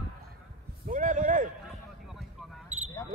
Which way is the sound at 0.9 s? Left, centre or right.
Right.